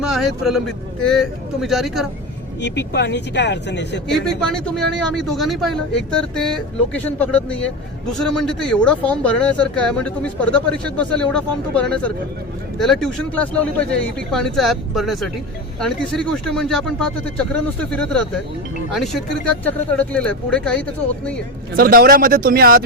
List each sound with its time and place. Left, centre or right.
0.0 s speech: centre
2.6 s speech: left
4.1 s speech: centre
21.8 s speech: right